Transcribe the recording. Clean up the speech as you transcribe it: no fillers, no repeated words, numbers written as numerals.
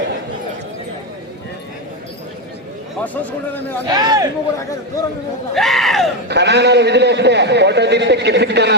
కణాలు విధులేస్తే ఫోటో తీస్తే కిసిక్కన.